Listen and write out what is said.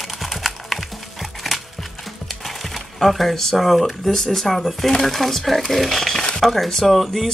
Okay, so this is how the finger comes packaged. Okay, so these